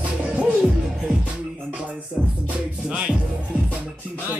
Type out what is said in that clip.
You can pay three and buy yourself some Bapestas. Nice. Bulletproof on the teeth.